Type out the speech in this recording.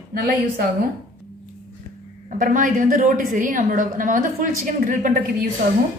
நல்லா யூஸ் ஆகும். அப்புறமா இது வந்து ரோட்டிசரி, நம்ம வந்து full chicken grill பண்ணுறதுக்கு இது யூஸ் ஆகும்.